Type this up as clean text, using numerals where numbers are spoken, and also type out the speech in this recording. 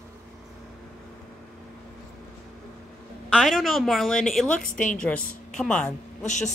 I don't know, Marlon. It looks dangerous. Come on, let's just